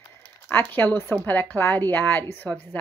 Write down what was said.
Aqui a loção para clarear e suavizar.